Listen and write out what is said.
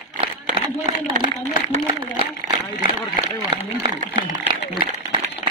మీకు అందరూ పూలు ఉన్నాయి కదా.